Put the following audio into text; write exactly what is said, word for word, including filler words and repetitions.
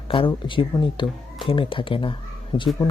কারো জীবনই তো থেমে থাকে না। জীবন।